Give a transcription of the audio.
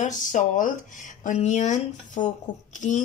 Salt, onion for cooking.